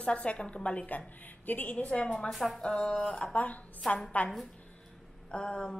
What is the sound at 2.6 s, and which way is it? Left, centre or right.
Speech, left.